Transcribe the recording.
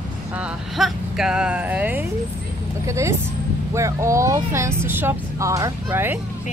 Aha, guys, look at this, where all fancy shops are, right?